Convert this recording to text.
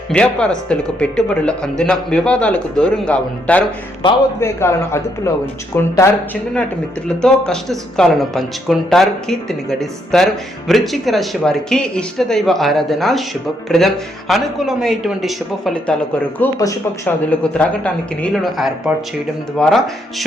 వ్యాపారస్తులకు పెట్టుబడులు అందున వివాదాలకు దూరంగా ఉంటారు. భావోద్వేగాలను అదుపులో ఉంచుకుంటారు. చిన్ననాటి మిత్రులతో కష్ట సుఖాలను పంచుకుంటారు. కీర్తిని గడిస్తారు. వృశ్చిక రాశి వారికి ఇష్టదైవ ఆరాధన శుభప్రదం. అనుకూలమైనటువంటి శుభ ఫలితాల కొరకు పశుపక్షాదులకు త్రాగటానికి నీళ్లను ఏర్పాటు చేయడం ద్వారా.